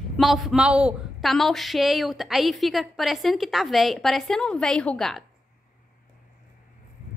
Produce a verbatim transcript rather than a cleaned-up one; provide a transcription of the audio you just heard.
Mal, mal, tá mal cheio, aí fica parecendo que tá velho, parecendo um velho enrugado.